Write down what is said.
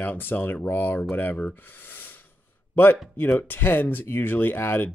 out and selling it raw or whatever. But, you know, 10s usually add a